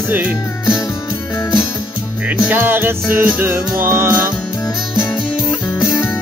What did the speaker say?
Une caresse de moi.